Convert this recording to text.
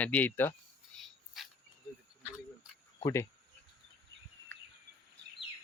नदी आहे इथं. कुठे?